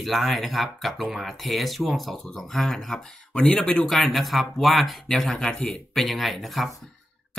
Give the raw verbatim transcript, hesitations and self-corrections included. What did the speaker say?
Line นะครับกลับลงมา test ช่วง สองพันยี่สิบห้า นะครับ วันนี้เราไปดูกันนะครับว่าแนวทางการเทรดเป็นยังไงนะครับ